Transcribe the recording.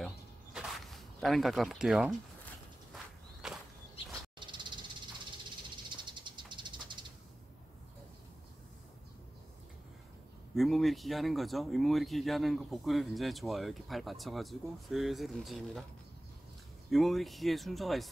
다른 각 볼게요. 윗몸 일으키기 하는 거죠. 윗몸 일으키기 하는 거 복근은 굉장히 좋아요. 이렇게 발 받쳐가지고 슬슬 움직입니다. 윗몸 일으키기의 순서가 있어요.